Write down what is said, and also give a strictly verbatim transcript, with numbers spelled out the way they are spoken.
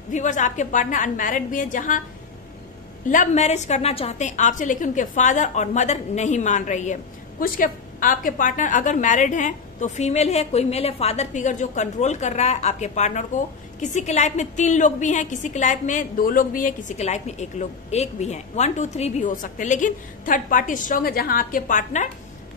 Viewers, आपके partner unmarried भी है, जहां लव मैरिज करना चाहते हैं आपसे, लेकिन उनके फादर और मदर नहीं मान रही है। कुछ के आपके पार्टनर अगर मैरिड हैं तो फीमेल है, कोई मेल है, फादर फिगर जो कंट्रोल कर रहा है आपके पार्टनर को। किसी के लाइफ में तीन लोग भी हैं, किसी के लाइफ में दो लोग भी हैं, किसी के लाइफ में एक लोग एक भी है, one two three भी हो सकते हैं, लेकिन third party strong है जहां आपके पार्टनर।